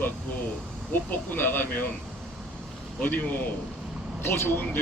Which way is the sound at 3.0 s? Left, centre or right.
Left.